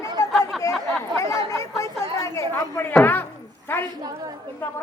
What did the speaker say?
நம்பாதீங்க, எல்லாமே போய் சொல்றாங்க. அப்படியா? சரி, இந்த.